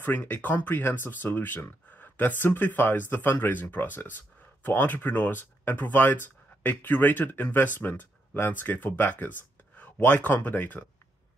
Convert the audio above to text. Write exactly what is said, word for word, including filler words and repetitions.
Offering a comprehensive solution that simplifies the fundraising process for entrepreneurs and provides a curated investment landscape for backers. Y Combinator.